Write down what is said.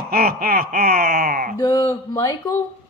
Ha ha ha! Duh, Michael?